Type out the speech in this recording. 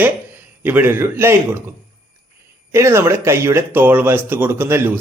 ഇവിടെ ഒരു ലൈൻ കൊടുക്കുന്നു. ഇനി നമ്മുടെ കൈയുടെ തോൾ വശത്ത് കൊടുക്കുന്ന ലൂസ്.